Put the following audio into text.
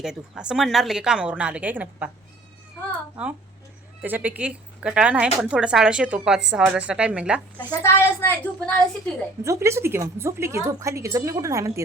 काय तू असं म्हणणार लगे कामावरून आलो की, ऐक ना पप्पा? हा. त्याच्यापैकी कटाळा नाही, पण थोडासा आळस येतो 5-6 वाजता टायमिंगला. कशाचा आळस नाही, झोपून आळस येतोय काय? झोपलीच होती की मग, झोपली की, झोप खाली की झोप. मी कुठून नाही म्हणते.